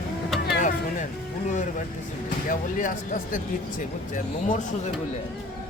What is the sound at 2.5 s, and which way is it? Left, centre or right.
Speech, left.